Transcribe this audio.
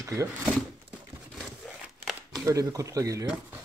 Çıkıyor. Şöyle bir kutuda geliyor.